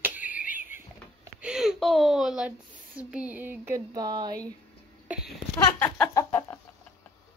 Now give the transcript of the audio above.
Oh, let's be goodbye.